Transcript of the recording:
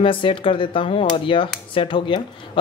मैं सेट कर देता हूँ और यह सेट हो गया।